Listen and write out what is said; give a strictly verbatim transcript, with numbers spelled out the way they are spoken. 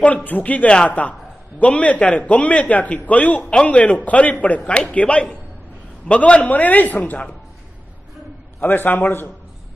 પણ ઝૂકી ગયા હતા. ગમે ત્યારે ગમે ત્યાંથી કયું અંગ એનું ખરી પડે કાંઈ કહેવાય નહીં. ભગવાન મને નહીં સમજાણું. હવે સાંભળજો.